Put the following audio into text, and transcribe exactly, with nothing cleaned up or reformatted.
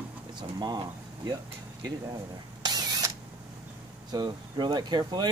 It's a moth. Yuck. Get it out of there. So drill that carefully.